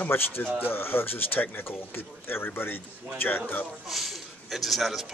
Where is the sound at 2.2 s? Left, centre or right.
Left.